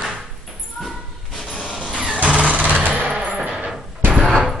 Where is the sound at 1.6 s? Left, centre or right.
Centre.